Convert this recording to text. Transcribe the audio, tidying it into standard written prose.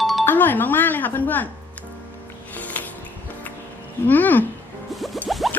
อร่อยมากๆเลยค่ะเพื่อนๆ